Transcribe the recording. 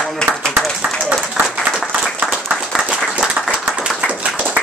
Wonderful professor.